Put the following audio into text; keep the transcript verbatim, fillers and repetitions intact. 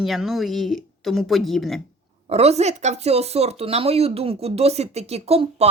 Ну і тому подібне. Розетка в цього сорту, на мою думку, досить таки компактна.